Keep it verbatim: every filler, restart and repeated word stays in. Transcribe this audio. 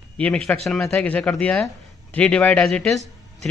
ये mix fraction में था, इसे कर दिया है। Three divide as it is.